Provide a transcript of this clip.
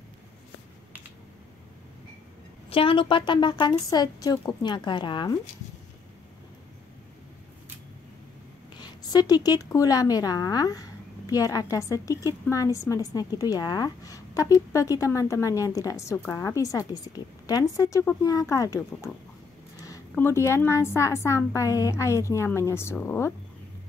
Jangan lupa tambahkan secukupnya garam, sedikit gula merah, biar ada sedikit manis-manisnya gitu ya. Tapi bagi teman-teman yang tidak suka bisa di skip. Dan secukupnya kaldu bubuk. Kemudian masak sampai airnya menyusut.